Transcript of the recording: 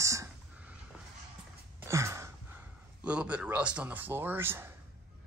A little bit of rust on the floors.